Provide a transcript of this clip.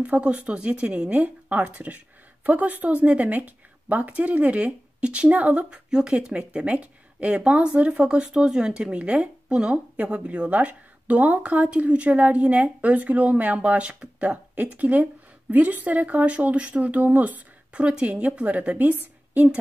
Fagositoz yeteneğini artırır. Fagositoz ne demek? Bakterileri içine alıp yok etmek demek. Bazıları fagositoz yöntemiyle bunu yapabiliyorlar. Doğal katil hücreler yine özgül olmayan bağışıklıkta etkili. Virüslere karşı oluşturduğumuz protein yapılara da biz